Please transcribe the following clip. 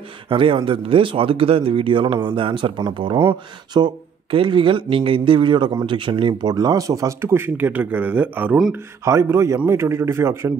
நிறைய வந்திருந்தது. ஸோ அதுக்கு தான் இந்த வீடியோவில் நம்ம வந்து ஆன்சர் பண்ண போகிறோம். ஸோ கேள்விகள் நீங்கள் இந்த வீடியோட கமெண்ட் செக்ஷன்லேயும் போடலாம். So first question கேட்டிருக்கிறது Arun. Hi bro, MI 2025 auction.